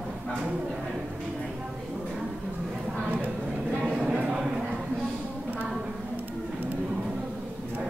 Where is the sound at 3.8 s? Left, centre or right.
Right.